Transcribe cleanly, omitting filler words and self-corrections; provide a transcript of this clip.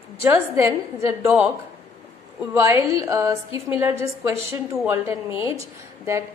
Just then the dog, while Skiff Miller just questioned to Walt and Madge that